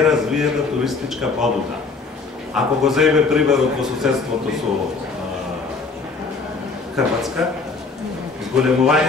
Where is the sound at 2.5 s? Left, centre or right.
Centre.